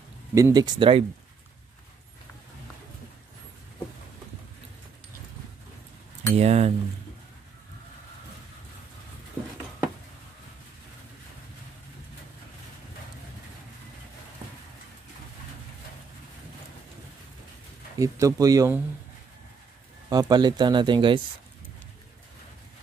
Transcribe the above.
Bendix drive. Ayan. Ito po yung papalitan natin guys.